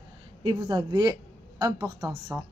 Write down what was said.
Et vous avez un porte-encens.